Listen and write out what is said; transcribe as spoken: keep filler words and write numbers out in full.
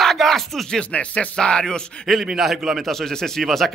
Gastos desnecessários, eliminar regulamentações excessivas,